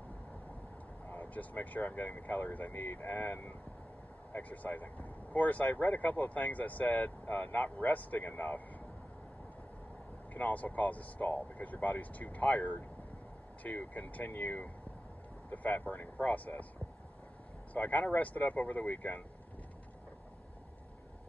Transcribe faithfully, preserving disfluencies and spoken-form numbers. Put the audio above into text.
Uh, just to make sure I'm getting the calories I need and exercising. Of course, I read a couple of things that said uh, not resting enough can also cause a stall because your body's too tired to continue the fat burning process. So I kinda rested up over the weekend.